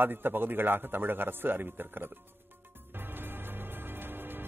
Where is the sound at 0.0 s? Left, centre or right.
Right.